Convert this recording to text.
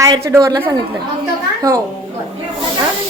बाहेरच्या डोअरला सांगितलं हो.